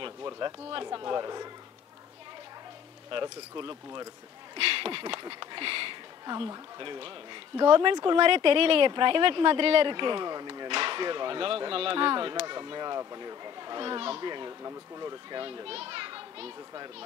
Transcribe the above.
பூவரசு அரசு ஸ்கூலில் பூவரசு. ஆமாம், கவர்மெண்ட் ஸ்கூல் மாதிரியே தெரியலையே, ப்ரைவேட் மாதிரில இருக்கு. நீங்கள் நெக்ஸ்ட் இயர் வாங்க, இன்னும் செம்மையாக பண்ணியிருப்போம். தம்பி எங்கள் நம்ம ஸ்கூலோட ஸ்கேவஞ்சர் மிஸ்ஸஸ் தான் இருந்தாங்க.